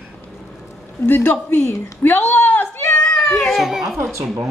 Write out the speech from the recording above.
The Dolphin. We all lost! Yay! So, I thought Sorbonne.